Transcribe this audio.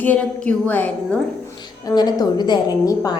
Q ആയിരുന്നു. അങ്ങനെ തൊഴുതിറങ്ങി.